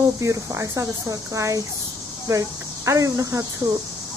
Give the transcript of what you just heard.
So beautiful. I saw this one, guys. Like, I don't even know how to.